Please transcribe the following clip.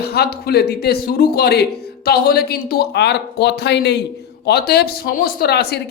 হাত খুলে দিতে শুরু করে, তাহলে কিন্তু আর কথাই নেই। অতএব সমস্ত রাশির